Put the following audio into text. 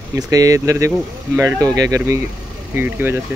इसका ये अंदर देखो मेल्ट हो गया गर्मी हीट की वजह से।